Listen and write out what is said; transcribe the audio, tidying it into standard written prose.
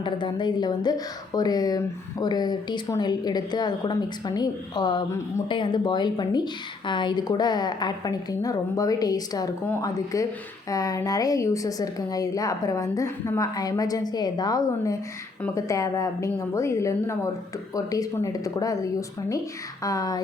பண்ணுறதா இருந்தால் இதில் வந்து ஒரு ஒரு டீஸ்பூன் எடுத்து அது கூட மிக்ஸ் பண்ணி முட்டையை வந்து பாயில் பண்ணி இது கூட ஆட் பண்ணிக்கிட்டிங்கன்னா ரொம்பவே டேஸ்ட்டாக இருக்கும். அதுக்கு நிறைய யூஸஸ் இருக்குங்க இதில். அப்புறம் வந்து நம்ம எமர்ஜென்சியாக ஏதாவது ஒன்று நமக்கு தேவை அப்படிங்கும்போது இதுலேருந்து நம்ம ஒரு டீஸ்பூன் எடுத்து கூட அதில் யூஸ் பண்ணி.